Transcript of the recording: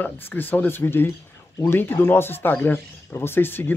Na descrição desse vídeo aí, o link do nosso Instagram, para vocês seguirem.